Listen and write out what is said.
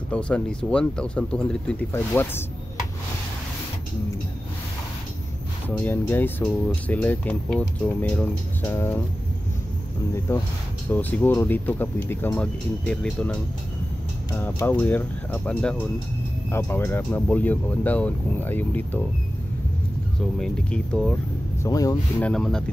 2000 is 1225 watts. So yan guys, so select input. So meron siyang ano dito. So siguro dito ka pwede ka mag-enter dito ng power up and down, power up na volume up and down kung ayaw dito. So may indicator. So ngayon tingnan naman natin.